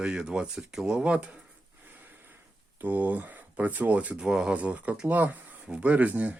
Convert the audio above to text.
Дає 20 кВт, то працювали ці два газових котла в березні.